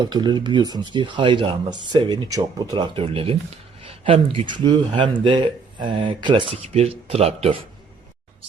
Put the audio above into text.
Traktörleri biliyorsunuz ki hayranı, seveni çok bu traktörlerin. Hem güçlü hem de klasik bir traktör.